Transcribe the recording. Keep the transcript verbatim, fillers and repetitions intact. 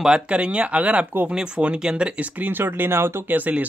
बात करेंगे अगर आपको अपने फ़ोन के अंदर स्क्रीनशॉट लेना हो तो कैसे ले।